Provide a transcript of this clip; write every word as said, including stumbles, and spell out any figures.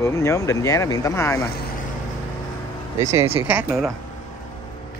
Bữa mình nhớ mình định giá nó biển tám hai mà. Để xe xe khác nữa rồi.